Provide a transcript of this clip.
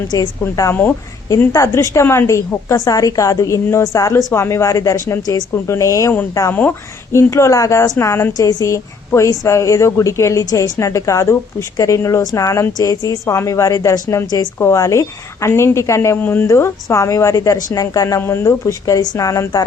చేసుకుంటాము. ఎంత అదృష్టం అండి, ఒక్కసారి కాదు ఎన్నోసార్లు స్వామివారి దర్శనం చేసుకుంటూనే ఉంటాము. ఇంట్లో లాగా స్నానం చేసి పోయి ఏదో గుడికి వెళ్ళి చేసినట్టు కాదు, పుష్కరిణిలో స్నానం చేసి స్వామివారి దర్శనం చేసుకోవాలి. అన్నింటికన్నా ముందు స్వామివారి దర్శనం కన్నా ముందు పుష్కరి స్నానం.